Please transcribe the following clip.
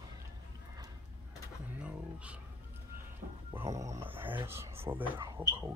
And those. But hold on, I'm gonna ask for that Hulk Hogan.